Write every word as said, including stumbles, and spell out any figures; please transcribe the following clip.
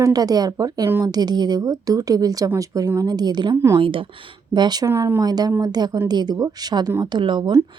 বেসনটা দেওয়ার পর এর মধ্যে দিয়ে দেবো দু টেবিল চামচ পরিমাণে দিয়ে দিলাম ময়দা। বেসন আর ময়দার মধ্যে এখন দিয়ে দেবো স্বাদ মতো লবণ।